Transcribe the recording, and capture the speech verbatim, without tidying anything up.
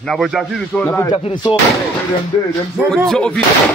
Na for Jackie the so Na for Jackie the so. Them dey, them For Jovi.